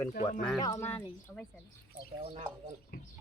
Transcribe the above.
พิ่นกวดมา เจ้าเอามานี่เอาไว้ใส่ เอาไปเอาน้ำก่อน